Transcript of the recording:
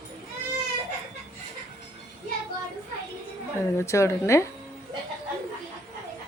ఇదిగో చూడండి.